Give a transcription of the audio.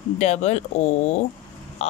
O.